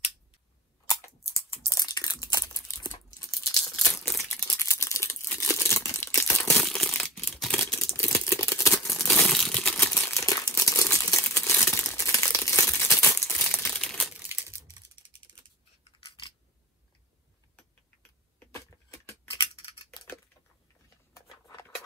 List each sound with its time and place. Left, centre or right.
0.8 s a sound: centre
4.2 s crumpling: centre
7.2 s a sound: centre
13.6 s crumpling: centre
14.7 s typing: centre
18.4 s scissors: centre